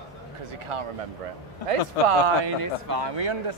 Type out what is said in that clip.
Because you can't remember it. It's fine, it's fine. We understand.